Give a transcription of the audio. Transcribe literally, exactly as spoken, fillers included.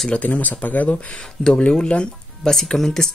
Si lo tenemos apagado. W LAN básicamente es.